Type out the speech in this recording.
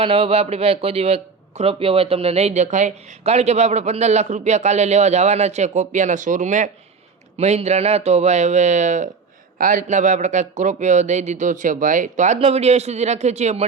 અને હવે ભાઈ આપણી પાસે કોઈ દી ભાઈ સ્કોર્પિયો ભાઈ તમને નહીં દેખાય, કારણ કે ભાઈ આપણે 15 લાખ રૂપિયા કાલે લેવા જવાના છે કોપિયાના શોરૂમે મહિન્દ્રાના. તો ભાઈ હવે આ રીતના ભાઈ આપણે કાંઈક સ્કોર્પિયો દઈ દીધો છે ભાઈ. તો આજનો વિડીયો અહીં સુધી રાખીએ છીએ.